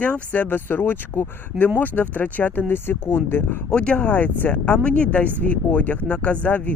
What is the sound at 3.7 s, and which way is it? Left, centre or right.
Speech, centre.